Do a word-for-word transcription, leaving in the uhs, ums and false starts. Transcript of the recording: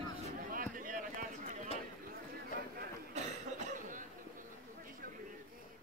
Chiamatevi, ragazzi, chiamatevi.